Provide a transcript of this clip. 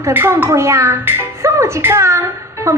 就讲过啊，总有一天。